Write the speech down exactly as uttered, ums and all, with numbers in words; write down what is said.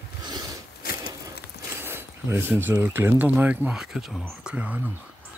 Vielleicht sind so Geländer neu gemacht oder keine Ahnung.